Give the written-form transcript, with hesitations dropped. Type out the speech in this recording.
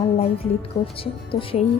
Life lead করছে। তো সেই